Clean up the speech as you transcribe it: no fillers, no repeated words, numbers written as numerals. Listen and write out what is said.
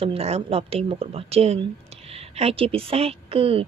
សំណើមដល់ផ្ទៃមុខរបស់យើង ហើយជាពិសេសគឺ។